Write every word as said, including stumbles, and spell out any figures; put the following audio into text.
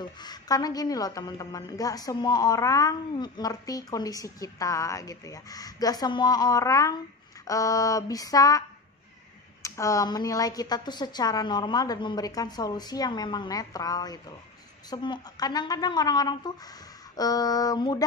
Karena gini loh teman-teman, gak semua orang ngerti kondisi kita gitu ya. Gak semua orang uh, bisa uh, menilai kita tuh secara normal dan memberikan solusi yang memang netral gitu loh. Semua kadang-kadang orang-orang tuh uh, mudah.